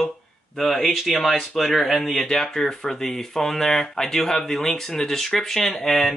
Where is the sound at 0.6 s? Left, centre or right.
Centre.